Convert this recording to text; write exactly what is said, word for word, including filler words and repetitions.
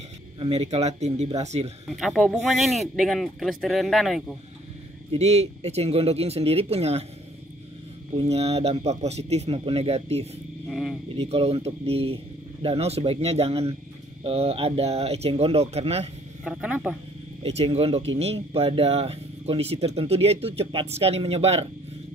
Amerika Latin, di Brasil. Apa hubungannya ini dengan kelestarian danau itu? Jadi eceng gondok ini sendiri punya punya dampak positif maupun negatif. Hmm. Jadi kalau untuk di danau sebaiknya jangan eh, ada eceng gondok karena Karena kenapa? Eceng gondok ini pada kondisi tertentu dia itu cepat sekali menyebar.